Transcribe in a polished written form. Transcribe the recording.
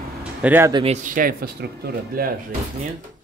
Рядом есть вся инфраструктура для жизни.